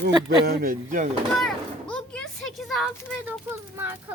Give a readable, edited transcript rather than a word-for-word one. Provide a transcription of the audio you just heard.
Beğenmedim canım. Bugün 8, 6 ve 9 marka.